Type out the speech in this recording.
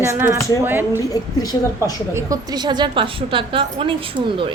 আনা 8 point. Only 31,500 টাকা। 31,500 টাকা, অনেক সুন্দর।